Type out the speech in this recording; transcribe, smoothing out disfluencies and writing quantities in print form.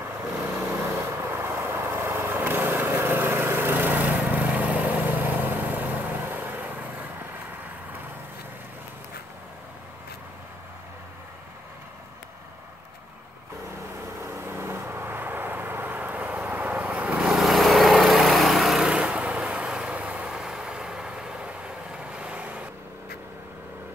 (no speech)